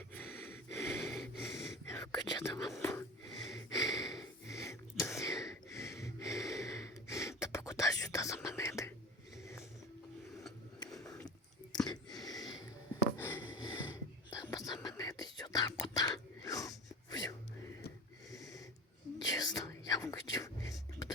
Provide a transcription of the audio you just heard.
Включити лампу. Треба кота сюди заманити. Треба заманити сюди кота. Все. Чесно, я включу.